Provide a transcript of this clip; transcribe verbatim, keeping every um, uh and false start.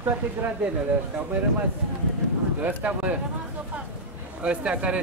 Toate gradenele astea au mai rămas. Astea, bă, astea care.